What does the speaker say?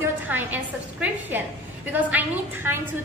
Your time and subscription because I need time to.